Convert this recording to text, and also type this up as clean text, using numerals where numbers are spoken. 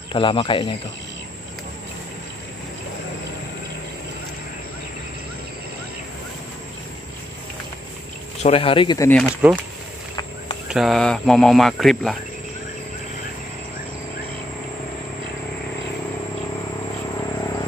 Udah lama kayaknya itu. Sore hari kita nih ya Mas Bro. Udah mau-mau maghrib lah.